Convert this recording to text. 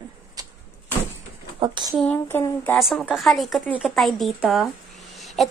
Okay, ang ganda. So, magkakalikot-likot tayo dito.